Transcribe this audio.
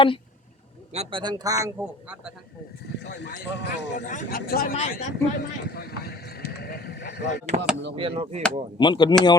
งัดไปทางข้างพู้น งัดไปทางพู้น ซอยไม้ งัดซอยไม้ งัดซอยไม้ ປ່ຽນເອົາທີ່ກ່ອນ. ມັນກໍໜຽວ.